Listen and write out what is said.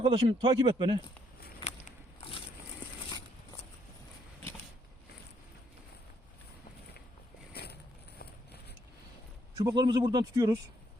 Arkadaşım takip et beni. Çubuklarımızı buradan tutuyoruz.